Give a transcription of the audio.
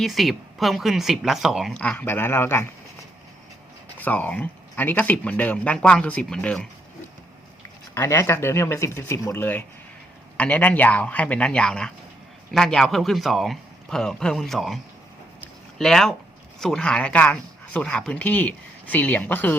20 เพิ่มขึ้น 10 ละ 2อ่ะ แบบนั้นแล้วกัน 2 อันนี้ก็ 10 เหมือนเดิม ด้านกว้างคือ 10 เหมือนเดิม อันนี้จากเดิมที่มันเป็น 10 10 10 หมดเลย อันนี้ด้านยาวให้เป็นด้านยาวนะ ด้านยาวเพิ่มขึ้น 2 เพิ่มขึ้น 2 แล้วสูตรหาพื้นที่สี่เหลี่ยมก็คือ